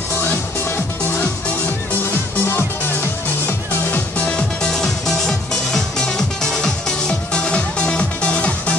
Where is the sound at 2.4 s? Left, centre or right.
Left.